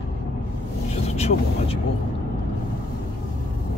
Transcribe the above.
저도 처음 와가지고.